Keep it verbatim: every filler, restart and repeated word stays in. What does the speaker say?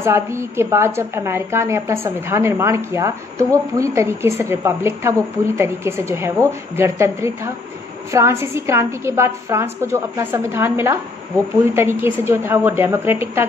आज़ादी के बाद जब अमेरिका ने अपना संविधान निर्माण किया तो वो पूरी तरीके से रिपब्लिक था, वो पूरी तरीके से जो है वो गणतंत्री था। फ्रांसीसी क्रांति के बाद फ्रांस को जो अपना संविधान मिला वो पूरी तरीके से जो था वो डेमोक्रेटिक था।